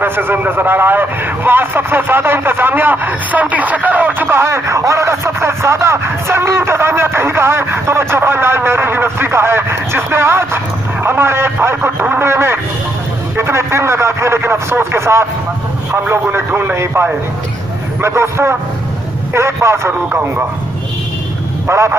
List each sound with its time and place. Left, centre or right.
0.0 s a man's voice: right
4.4 s a man's voice: right
19.9 s a man's voice: right
21.6 s speech: right